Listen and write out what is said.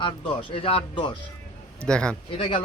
8-10, এই যে 8-10 দেখান। এটা গেল।